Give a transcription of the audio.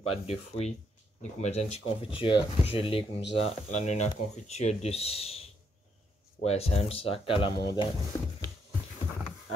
Pat de fri. Li kouma enn ti konfitir zele koumsa. La nou ena konfitir de, wey, samem sa, kalamondin.